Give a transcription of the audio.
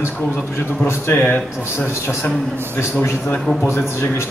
Za to, že tu prostě je, to se s časem vysloužíte takovou pozici, že když